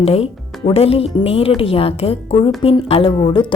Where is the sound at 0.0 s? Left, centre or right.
Left.